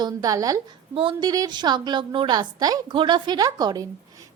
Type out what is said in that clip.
দালাল মন্দিরের সংলগ্ন রাস্তায় ঘোরাফেরা করেন।